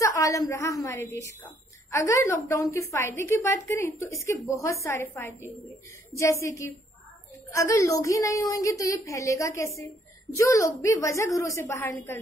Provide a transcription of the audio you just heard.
आलम रहा हमारे देश का। अगर लॉकडाउन के फायदे की बात करें तो इसके बहुत सारे फायदे हुए, जैसे कि अगर लोग ही नहीं होंगे तो ये फैलेगा कैसे। जो लोग भी वजह घरों से बाहर निकल।